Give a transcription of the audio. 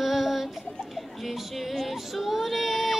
Jisu sore.